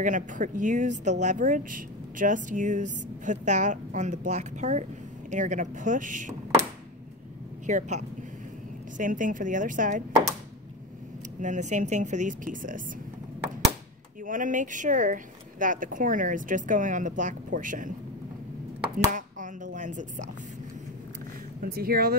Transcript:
You're going to use the leverage, just put that on the black part, and you're going to push, hear it pop. Same thing for the other side, and then the same thing for these pieces. You want to make sure that the corner is just going on the black portion, not on the lens itself. Once you hear all